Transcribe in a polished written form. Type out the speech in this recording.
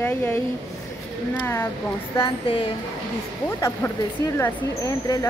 Hay ahí una constante disputa, por decirlo así, entre la